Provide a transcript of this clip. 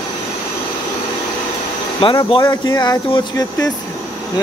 Mana boya keyin aytib o'tib ketdingiz.